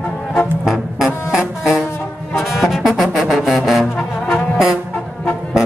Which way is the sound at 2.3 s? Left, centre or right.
Centre.